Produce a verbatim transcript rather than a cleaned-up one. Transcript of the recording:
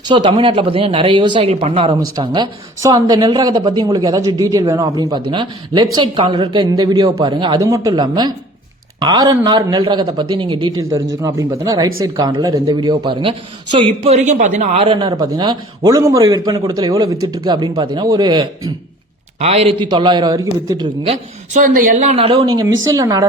So தமிழ்நாட்டில் பார்த்தீங்கன்னா நிறைய விவசாயிகள் பண்ண ஆரம்பிச்சிட்டாங்க. ஸோ அந்த நெல் ரகத்தை பற்றி உங்களுக்கு ஏதாச்சும் டீட்டெயில் வேணும் அப்படின்னு பார்த்தீங்கன்னா left side corner இருக்க இந்த வீடியோவை பாருங்க. அது மட்டும் இல்லாமல் ஆர்என்ஆர் நெல் ரகத்தை பற்றி நீங்கள் டீட்டெயில் தெரிஞ்சுக்கணும் அப்படின்னு பார்த்தீங்கன்னா ரைட் சைட் கார்னரில் ரெண்டு வீடியோ பாருங்க. ஸோ இப்போ வரைக்கும் பார்த்தீங்கன்னா ஆர்என்ஆர் பார்த்தீங்கன்னா ஒழுங்குமுறை விற்பனை கூடத்தில் எவ்வளோ வித்துட்டு இருக்கு அப்படின்னு பார்த்தீங்கன்னா ஒரு ஆயிரத்தி தொள்ளாயிரம் வரைக்கும் வித்துட்டு இருக்குங்க. ஸோ இந்த எல்லா நடவும் நீங்கள் மிஷினில் நட.